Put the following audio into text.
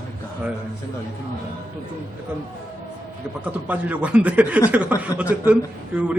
않을까라는 생각이 듭니다. 또 좀 약간 이렇게 바깥으로 빠지려고 하는데 제가 어쨌든 그 우리.